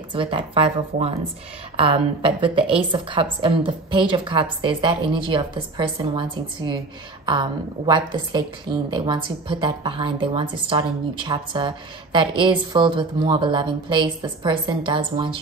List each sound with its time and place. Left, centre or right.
0.1 s a woman's voice: centre